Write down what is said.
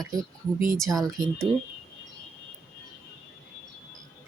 খুবই ঝাল কিন্তু।